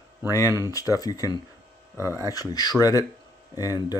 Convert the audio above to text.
ran and stuff, you can actually shred it and